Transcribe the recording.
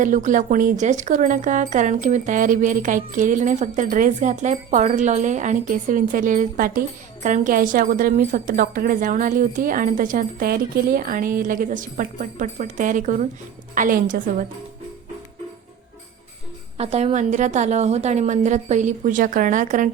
लुकला कोणी जज करू नका, कारण की मी तयारी बियारी काही केलेली नाही. फक्त ड्रेस घातला आहे, पावडर लावले आणि केस विंचरलेले आहेत पाठी, कारण की याच्या अगोदर मी फक्त डॉक्टरकडे जाऊन आली होती आणि त्याच्यानंतर तयारी केली आणि लगेच अशी पटपट पटपट तयारी करून आले यांच्यासोबत. आता आम्ही मंदिरात आलो आहोत आणि मंदिरात पहिली पूजा करणार, कारण.